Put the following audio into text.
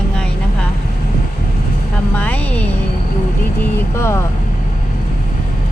ยังไงนะคะ ทำไม อยู่ดีๆก็